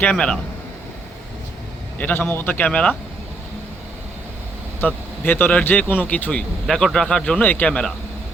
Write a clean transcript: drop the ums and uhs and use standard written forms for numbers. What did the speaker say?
Camera, এটা সম্ভবত camera, তো ভেতরের যে কোনো কিছুই রেকর্ড রাখার জন্য এই ক্যামেরা।